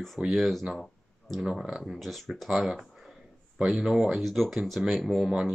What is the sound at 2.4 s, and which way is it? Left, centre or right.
Speech, centre.